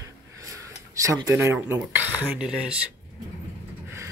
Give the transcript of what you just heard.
Something, I don't know what kind it is.